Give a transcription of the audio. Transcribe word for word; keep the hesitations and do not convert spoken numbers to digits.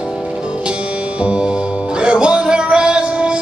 Where one horizon.